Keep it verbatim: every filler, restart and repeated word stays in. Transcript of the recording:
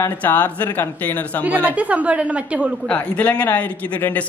Charger connect ചെയ്യുന്ന ഒരു സംഭവം. പിന്നെ മറ്റേ സംഭവം ഇടേണ്ട മറ്റേ ഹോൾ കൂടെ. ആ, ഇതിലെങ്ങനെ ആയിരിക്കും ഇത് ഇടേണ്ടത്.